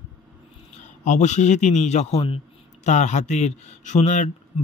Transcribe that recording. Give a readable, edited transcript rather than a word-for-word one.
অবশেষে তিনি যখন তার হাতের সোনার